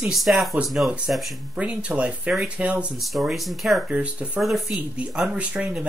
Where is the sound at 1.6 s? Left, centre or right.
Centre.